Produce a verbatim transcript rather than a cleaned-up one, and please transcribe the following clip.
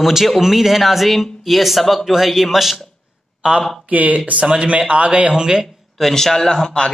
मुझे उम्मीद है नाज़रीन, ये सबक जो है, ये मश्क आपके समझ में आ गए होंगे। तो इंशाअल्लाह हम आगे।